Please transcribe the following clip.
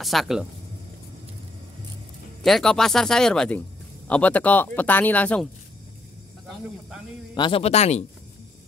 Sak lho. Kayak kok pasar sayur, Pak Ding? Apa teko petani langsung? Langsung petani. Langsung petani.